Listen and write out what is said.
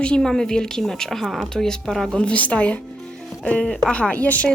Później mamy wielki mecz. Aha, a tu jest Paragon, wystaje. Aha, jeszcze.